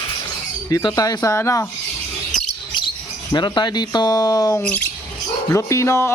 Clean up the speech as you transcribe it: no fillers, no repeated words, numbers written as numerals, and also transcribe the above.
Dito tayo sa ano. Meron tayo ditong Lutino.